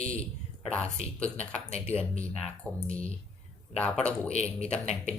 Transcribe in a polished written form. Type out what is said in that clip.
ที่ราศีพฤษภนะครับในเดือนมีนาคมนี้ ดาวพระราหูเองมีตำแหน่งเป็น